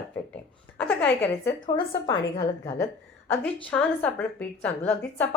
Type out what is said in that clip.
Perfect आहे. आता काय करायचं आहे, थोडंसं पाणी घालत घालत अगदी छान असं आपण पीठ चांगलं अगदी.